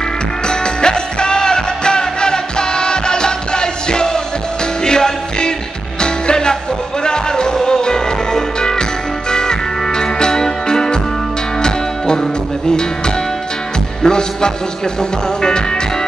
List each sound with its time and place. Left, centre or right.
0.5 s music: left